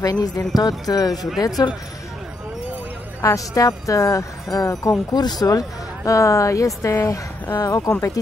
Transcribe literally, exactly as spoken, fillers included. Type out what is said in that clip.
Veniți din tot județul, așteaptă uh, concursul. Uh, este uh, o competiție.